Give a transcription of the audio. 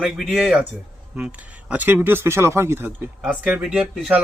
অনেক ভিডিওই আছে। আজকের video special offer কি থাকবে? আজকের ভিডিও স্পেশাল।